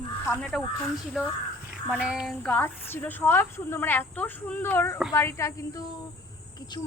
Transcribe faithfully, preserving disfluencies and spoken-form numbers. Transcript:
সামনে একটা উঠোন ছিল, মানে গাছ ছিল, সব সুন্দর, মানে এত সুন্দর বাড়িটা, কিন্তু কিছু।